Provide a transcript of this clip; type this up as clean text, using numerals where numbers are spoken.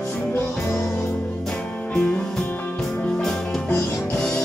You want.